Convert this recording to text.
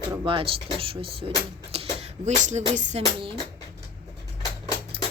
Пробачте, що сьогодні. Вийшли ви самі.